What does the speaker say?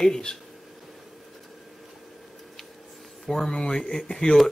80s. Formerly Hewlett.